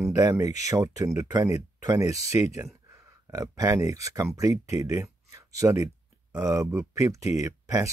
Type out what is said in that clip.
Pandemic shortened 2020 season. Penix completed 30 of 50.